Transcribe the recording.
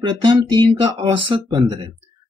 प्रथम तीन का औसत 15।